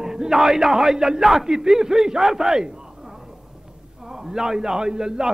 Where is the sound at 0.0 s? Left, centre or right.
Centre.